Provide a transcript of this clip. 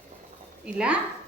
ఇలా.